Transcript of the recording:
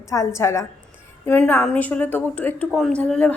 ঝাল ছাড়া। এবার একটু আমিষ হলে তবু একটু একটু কম ঝাল হলে।